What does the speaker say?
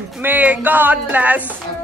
May God bless.